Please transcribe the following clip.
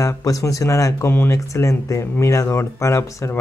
Pues funcionará como un excelente mirador para observar.